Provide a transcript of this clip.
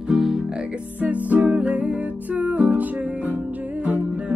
I guess it's too late to change it now.